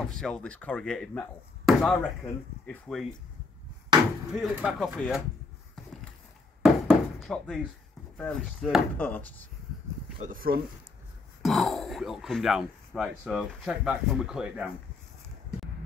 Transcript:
Obviously all this corrugated metal. So I reckon if we peel it back off here, chop these fairly sturdy posts at the front, it'll come down. Right, so check back when we cut it down.